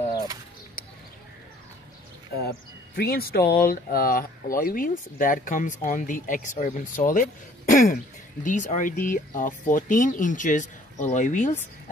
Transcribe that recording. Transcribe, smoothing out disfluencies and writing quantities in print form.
Pre-installed alloy wheels that comes on the Xurban Solid. These are the 14 inches alloy wheels.